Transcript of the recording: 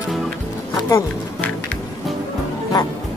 Kapten. Pak.